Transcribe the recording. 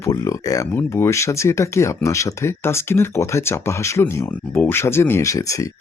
বলল, এমন বউয়ের সাজে এটা কি আপনার সাথে? তাসকিনের কথায় চাপা হাসল নিয়ন। বউ সাজে নিয়ে এসেছি।